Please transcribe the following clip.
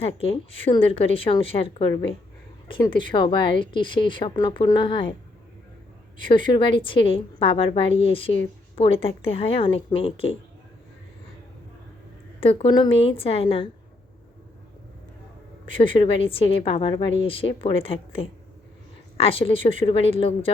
থাকে সুন্দর করে সংসার করবে, কিন্তু সবার কি সেই স্বপ্ন পূর্ণ হয়? শ্বশুরবাড়ি ছেড়ে বাবার বাড়ি এসে পড়ে থাকতে হয় অনেক মেয়েকে। তো কোনো মেয়েই চায় না শ্বশুরবাড়ি ছেড়ে বাবার বাড়ি এসে পড়ে থাকতে। আসলে শ্বশুরবাড়ির লোকজন।